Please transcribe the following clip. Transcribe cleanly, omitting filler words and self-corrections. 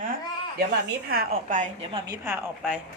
เดี๋ยวมามีพาออกไป เดี๋ยวมามีพาออกไป